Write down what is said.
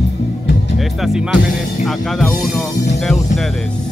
Estas imágenes a cada uno de ustedes.